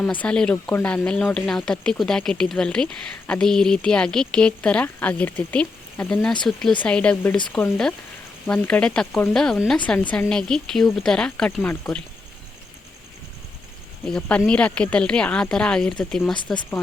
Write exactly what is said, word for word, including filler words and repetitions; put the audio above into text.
ಮಸಾಲೆ ರುಬ್ಕೊಂಡಾದ್ಮೇಲೆ ನೋಡಿರಿ, ನಾವು ತತ್ತಿ ಕುದಾಕಿಟ್ಟಿದ್ವಲ್ರಿ, ಅದು ಈ ರೀತಿಯಾಗಿ ಕೇಕ್ ಥರ ಆಗಿರ್ತೈತಿ. ಅದನ್ನು ಸುತ್ತಲೂ ಸೈಡಾಗಿ ಬಿಡಿಸ್ಕೊಂಡು ಒಂದು ಕಡೆ ತಕ್ಕೊಂಡು ಅವನ್ನ ಸಣ್ಣ ಸಣ್ಣಾಗಿ ಕ್ಯೂಬ್ ಥರ ಕಟ್ ಮಾಡ್ಕೊರಿ. ಈಗ ಪನ್ನೀರ್ ಆಕೈತಲ್ರಿ, ಆ ಥರ ಆಗಿರ್ತೈತಿ ಮಸ್ತ್ ಸ್ಪಾಂಜ್.